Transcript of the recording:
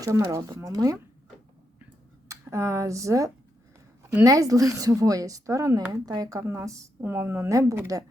Що ми робимо? Ми з не з лицьової сторони, та, яка в нас, умовно, не буде.